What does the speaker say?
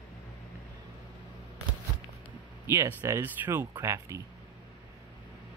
Yes, that is true, Crafty.